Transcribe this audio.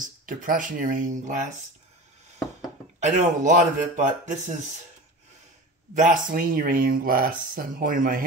Depression uranium glass. I don't have a lot of it, but this is Vaseline uranium glass I'm holding in my hand.